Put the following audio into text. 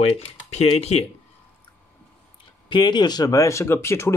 为 PAT。PAT 是什么？是个批处理。